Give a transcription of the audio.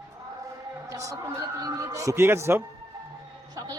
জামা কাপড় মেলে তুলে নিয়ে যায়। শুকিয়ে গেছে সব। সকালে।